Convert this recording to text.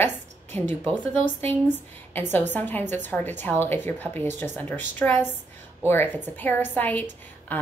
Can do both of those things. And so sometimes it's hard to tell if your puppy is just under stress or if it's a parasite.